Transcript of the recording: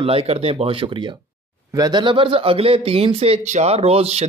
Like कर दें, बहुत शुक्रिया। वेदर लवर्स, अगले 3 से 4 रोज़।